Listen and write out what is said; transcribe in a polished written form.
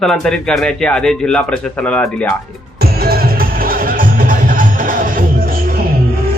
स्थलांतरित करण्याचे आदेश जिल्हा प्रशासनाला दिले आहेत. HK.